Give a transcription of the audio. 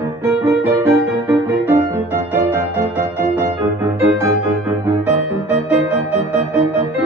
(no speech)